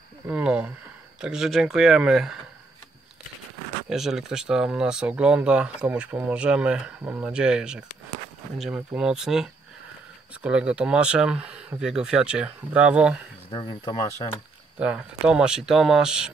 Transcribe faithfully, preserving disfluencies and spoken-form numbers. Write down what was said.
No, także dziękujemy. Jeżeli ktoś tam nas ogląda, komuś pomożemy. Mam nadzieję, że będziemy pomocni. Z kolegą Tomaszem w jego Fiacie Bravo. Z drugim Tomaszem. Tak, Tomasz i Tomasz.